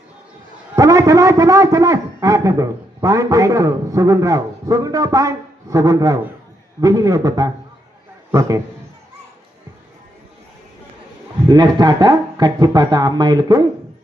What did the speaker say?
చబాష్ చబాష్ చబాష్ చబాష్ ఆటదు. Point. Point Sugun Rao. Sugun Rao point. Sugun Rao. Whistle వేద్దప్ప. Okay, next ఆట కచ్చిపాట అమ్మాయిలకి.